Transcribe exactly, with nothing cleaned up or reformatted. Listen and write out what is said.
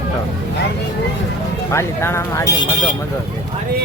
તો પાલીતાણામાં આજે મજો મજો છે.